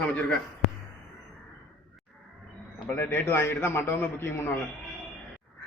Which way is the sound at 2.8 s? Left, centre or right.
Left.